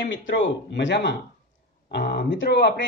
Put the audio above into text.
મિત્રો, મજામાં? મિત્રો, આપણે.